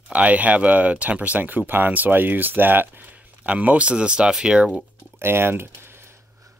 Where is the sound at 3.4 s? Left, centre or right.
Right.